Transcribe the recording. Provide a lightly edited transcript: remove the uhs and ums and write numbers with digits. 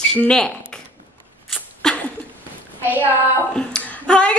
Snack. Hey y'all. Hi.